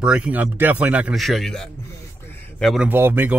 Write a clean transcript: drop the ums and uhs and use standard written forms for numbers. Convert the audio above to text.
Breaking, I'm definitely not going to show you that. That would involve me going.